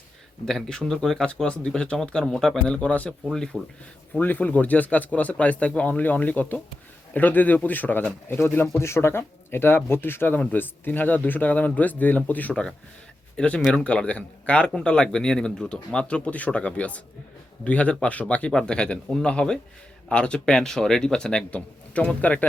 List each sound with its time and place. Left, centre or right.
0.4 s speech: centre
4.2 s speech: left
8.8 s speech: left; by 22.4 s centre